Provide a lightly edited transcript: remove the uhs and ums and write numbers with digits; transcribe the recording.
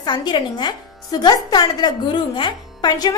சந்திரனுங்க, சுகஸ்தானத்துல குருங்க, பஞ்சம.